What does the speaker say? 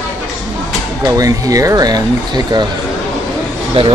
Go in here and take a better